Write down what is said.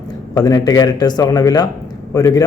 18 carrot സ്വർണ്ണവില 1 gram.